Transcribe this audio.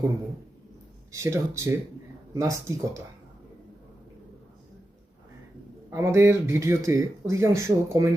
করব সেটা হচ্ছে নাস্তিকতা। আমাদের ভিডিওতে অধিকাংশ কমেন্ট।